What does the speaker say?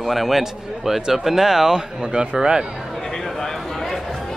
When I went, well, it's open now. We're going for a ride.